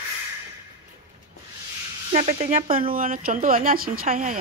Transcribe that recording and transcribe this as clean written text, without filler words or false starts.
Nyab peb tej nyab pawg lug tsaus ntuj nyaj tsis ntshai thiab yom.